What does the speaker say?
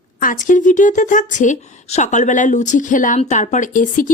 আজকের ভিডিওতে থাকছে সকালবেলা লুচি খেলাম, তারপর এসি।